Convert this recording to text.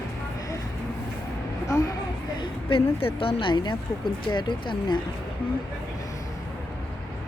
เอ้า เป็นตั้งแต่ตอนไหนเนี่ยผูกกุญแจด้วยกันเนี่ยหืม